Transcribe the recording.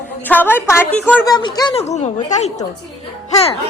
সবাই পার্টি করবে, আমি কেন ঘুমাবো, তাই তো? হ্যাঁ।